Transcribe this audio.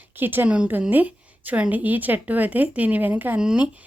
Kitchen ఉంటుంది. చూడండి, ఈ చెట్టు అయితే దీని వెనుక అన్ని.